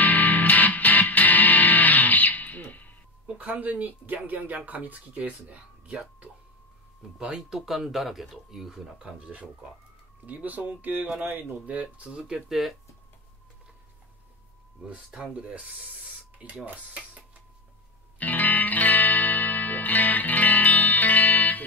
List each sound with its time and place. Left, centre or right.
0.0 s music: left
3.3 s speech: right
7.2 s speech: centre
10.2 s speech: right
11.2 s speech: right
11.6 s speech: right
12.4 s speech: centre
15.1 s speech: right
18.2 s music: left